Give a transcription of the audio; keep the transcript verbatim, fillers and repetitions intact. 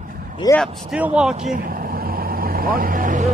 Yep, still walking. Walking down the